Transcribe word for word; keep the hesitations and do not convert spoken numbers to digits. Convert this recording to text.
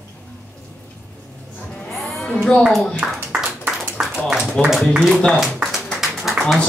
Wrong. Oh, bon, believe ta. Answer.